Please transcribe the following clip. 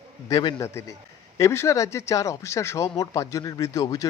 দেবেন না তিনি। এ বিষয়ে রাজ্যের 4 অফিসার সহ মোট 5 জনের বিরুদ্ধে অভিযোগ।